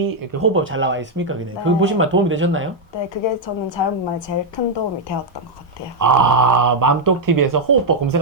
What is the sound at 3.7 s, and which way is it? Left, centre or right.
Speech, left.